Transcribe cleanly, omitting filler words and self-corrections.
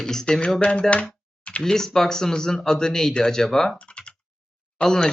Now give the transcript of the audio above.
İstemiyor benden. List box'ımızın adı neydi acaba? Alınacak.